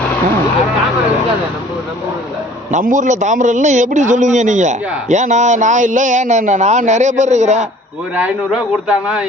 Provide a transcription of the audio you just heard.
நம்ம ஊரில் தாமரை இல்லைன்னா எப்படி சொல்லுவீங்க நீங்கள்? ஏன் நான் இல்லை, ஏன் நான் நிறைய பேர் இருக்கிறேன். ஒரு 500 ரூபா கொடுத்தானா.